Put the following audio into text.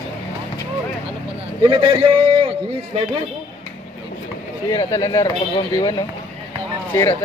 Emeterio is no good. Sira talaga laro pag 1v1, no? Sira.